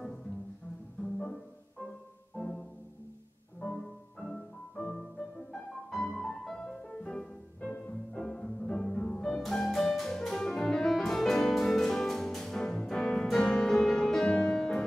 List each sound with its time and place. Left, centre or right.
2.3 s music: centre
3.6 s music: centre